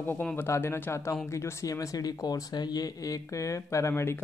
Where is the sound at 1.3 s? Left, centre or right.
Left.